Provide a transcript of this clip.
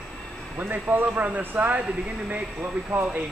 When they fall over on their side, they begin to make what we call a